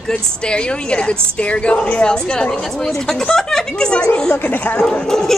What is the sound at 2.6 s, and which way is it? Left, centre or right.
Speech, centre.